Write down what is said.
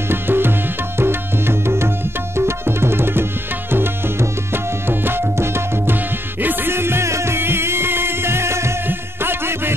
इसमें।